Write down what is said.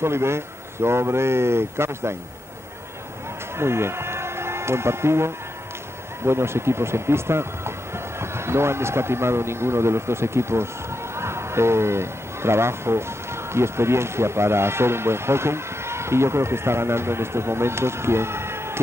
Olivé sobre Karnstein. Muy bien, buen partido, buenos equipos en pista. No han escatimado ninguno de los dos equipos trabajo y experiencia para hacer un buen hockey. Y yo creo que está ganando en estos momentos quien